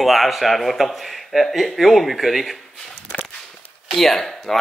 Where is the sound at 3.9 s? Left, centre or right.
Centre.